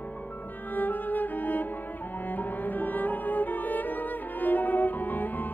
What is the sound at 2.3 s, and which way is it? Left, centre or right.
Music, left.